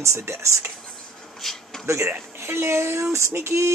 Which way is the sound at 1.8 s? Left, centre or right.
Right.